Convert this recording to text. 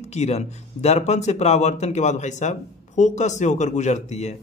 किरण दर्पण से परावर्तन के बाद भाई साहब फोकस से होकर गुजरती है।